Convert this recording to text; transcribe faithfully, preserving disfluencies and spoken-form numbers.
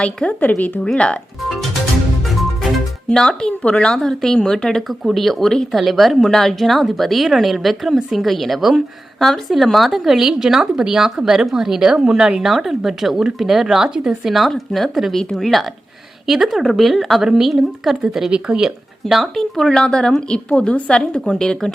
நாயக்க தெரிவித்துள்ளார். நாட்டின் பொருளாதாரத்தை மீட்டெடுக்கக்கூடிய ஒரே தலைவர் முன்னாள் ஜனாதிபதி ரணில் விக்ரமசிங்க எனவும், அவர் சில மாதங்களில் ஜனாதிபதியாக வருவார் என முன்னாள் நாடாளுமன்ற உறுப்பினர் ராஜித சேனாரத்ன தெரிவித்துள்ளார். இது தொடர்பில் அவர் மேலும் கருத்து தெரிவிக்கையில், நாட்டின் பொருளாதாரம் இப்போது சரிந்து கொண்டிருக்கின்றது.